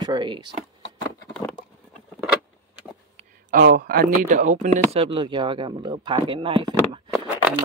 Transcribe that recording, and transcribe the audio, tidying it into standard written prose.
Trays. Oh, I need to open this up. Look, y'all, I got my little pocket knife and my